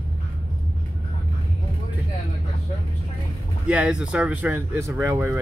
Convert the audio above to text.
What is that, like a service train? Yeah, it's a service train. It's a railway.